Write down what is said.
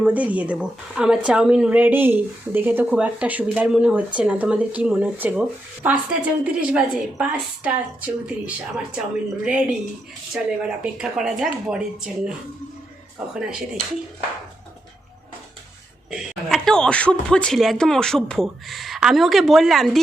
মধ্যে দিয়ে দেবো। আমার চাউমিন রেডি। দেখে তো খুব একটা সুবিধার মনে হচ্ছে না, তোমাদের কি মনে হচ্ছে গো? 5:34 বাজে, 5:34, আমার চাউমিন রেডি। চলো এবার অপেক্ষা করা যাক বরের জন্য, কখন আসে দেখি। একটা অসভ্য ছেলে, একদম অসভ্য। আমি ওকে বললাম।